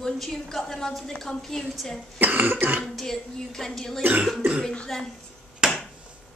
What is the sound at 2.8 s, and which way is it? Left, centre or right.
A woman's voice, centre.